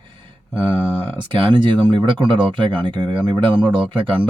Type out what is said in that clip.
സ്കാനും ചെയ്ത് നമ്മൾ ഇവിടെ കൊണ്ട് ഡോക്ടറെ കാണിക്കണത്. കാരണം ഇവിടെ നമ്മൾ ഡോക്ടറെ കണ്ട്.